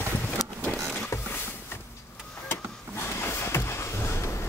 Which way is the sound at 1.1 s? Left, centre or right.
Left.